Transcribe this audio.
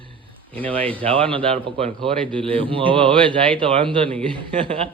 એને ભાઈ જવાનો દાળ પકવાન ખવડાવી દીધું, એટલે હું હવે જાય તો વાંધો નહીં.